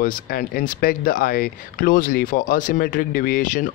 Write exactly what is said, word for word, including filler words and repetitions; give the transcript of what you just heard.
And inspect the eye closely for asymmetric deviation.